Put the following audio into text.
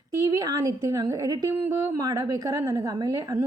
TV on ಇತ್ತು. ನಂಗೆ editing ಮಾಡಬೇಕಾರೆ ನನಗೆ ಆಮೇಲೆ.